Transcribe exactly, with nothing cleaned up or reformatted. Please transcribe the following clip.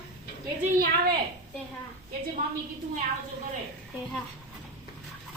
કેજે અહીંયા આવે. એ હા. કેજે મમ્મી કીધું હે આવજો ઘરે. એ હા.